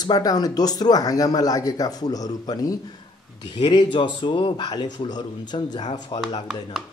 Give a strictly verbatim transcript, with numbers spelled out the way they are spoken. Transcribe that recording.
यसबाट आउने दोस्रो हाँगामा लागेका फुलहरू पनि धेरै जसो भाले फुलहरू हुन्छन् जहाँ फल लाग्दैन।